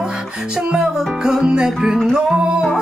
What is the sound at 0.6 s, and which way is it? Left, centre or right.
Music, centre.